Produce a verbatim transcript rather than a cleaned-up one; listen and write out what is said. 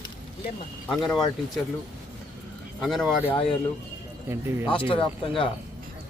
అంగన్వాడీ టీచర్లు, అంగన్వాడీ ఆయర్లు రాష్ట్ర వ్యాప్తంగా.